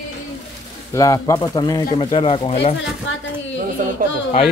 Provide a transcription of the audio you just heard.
Las papas también hay que meterlas a congelar. Eso, las patas y todo. Ahí.